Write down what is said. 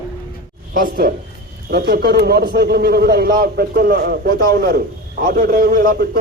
First ప్రతి ఒక్కరు motor cycle మీద కూడా ఇలా పెట్టుకుని పోతా ఉన్నారు. ఆటో డ్రైవర్ ఇలా పెట్టుకుని.